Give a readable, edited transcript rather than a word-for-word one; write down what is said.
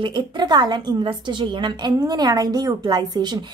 എത്ര കാലം ഇൻവെസ്റ്റ് ചെയ്യണം, എങ്ങനെയാണ് അതിന്റെ യൂട്ടിലൈസേഷൻ.